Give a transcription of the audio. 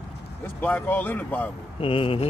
It's black all in the Bible.